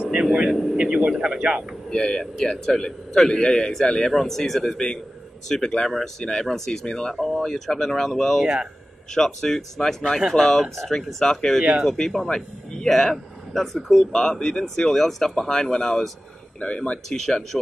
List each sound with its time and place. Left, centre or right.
0.0 s vehicle: right
0.5 s speech: centre
1.2 s a man's voice: right
1.9 s speech: left
2.3 s speech: centre
4.1 s speech: centre
4.7 s speech: left
6.9 s speech: left
7.2 s speech: centre
14.1 s speech: centre
16.5 s speech: left
17.1 s speech: centre